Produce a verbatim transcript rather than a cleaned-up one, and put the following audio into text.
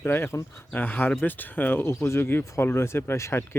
প্রায় এখন হারভেস্ট উপযোগী ফল রয়েছে প্রায় ষাট।